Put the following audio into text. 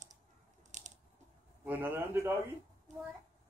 Want another underdoggy? What?